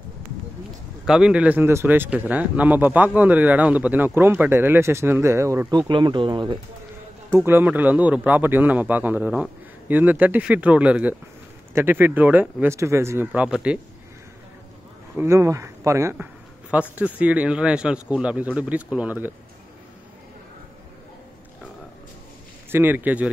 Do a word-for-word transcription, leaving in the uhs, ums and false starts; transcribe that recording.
கவின் ரியல்எஸ்டேட்லேருந்து சுரேஷ் பேசுகிறேன். நம்ம இப்போ பார்க்க வந்திருக்கிற இடம் வந்து பார்த்திங்கன்னா குரோம்பேட்டை ரயில்வே ஸ்டேஷன்லேருந்து ஒரு டூ கிலோமீட்டர் வரும் உங்களுக்கு. டூ கிலோமீட்டரில் வந்து ஒரு ப்ராப்பர்ட்டி வந்து நம்ம பார்க்க வந்திருக்கிறோம். இது வந்து தேர்ட்டி ஃபீட் ரோடில் இருக்குது. Thirty feet road, west facing property. இது பாருங்கள், first seed international school அப்படின்னு சொல்லிட்டு ப்ரீ ஸ்கூல் ஒன்று இருக்குது, சீனியர் கேஜி வரைக்கும்.